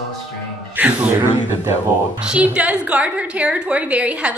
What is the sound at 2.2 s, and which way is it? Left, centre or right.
A woman's voice, centre.